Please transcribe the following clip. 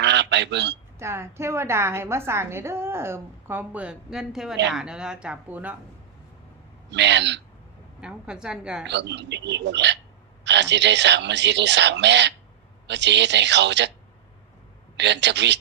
ไปเบิ่ง จ้า เทวดาให้มาสร้างแหน่เด้อ ขอเบิกเงินเทวดาเนาะจ้าปู่เนาะ แม่น เอา คันซั่นก็ เบิ่งดีแล้วแหละ ถ้าสิได้สร้าง มันสิได้สร้างแม่ ก็สิเฮ็ดให้เขาจักเดือนจักวีค